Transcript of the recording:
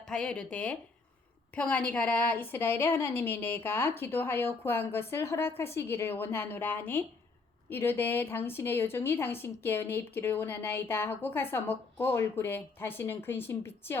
하여 이르되 평안히 가라. 이스라엘의 하나님이 내가 기도하여 구한 것을 허락하시기를 원하노라 하니 이르되 당신의 요종이 당신께 은혜 입기를 원하나이다 하고 가서 먹고 얼굴에 다시는 근심빛이.